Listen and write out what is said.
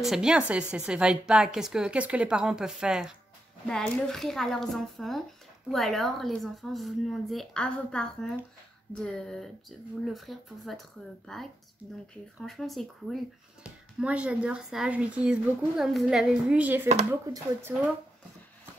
C'est bien, ça va être Pâques. Qu'est-ce que les parents peuvent faire? Bah, l'offrir à leurs enfants, ou alors les enfants, vous demandez à vos parents de vous l'offrir pour votre Pâques. Donc franchement, c'est cool. Moi, j'adore ça, je l'utilise beaucoup, comme vous l'avez vu, j'ai fait beaucoup de photos.